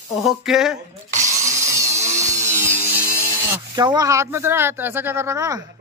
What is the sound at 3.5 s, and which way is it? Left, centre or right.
Speech, centre.